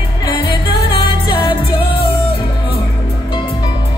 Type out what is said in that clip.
And in the nighttime.